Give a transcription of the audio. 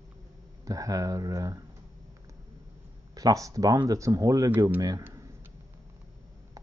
Det här plastbandet som håller gummi.